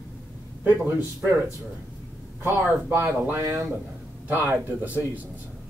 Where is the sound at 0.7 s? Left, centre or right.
Right.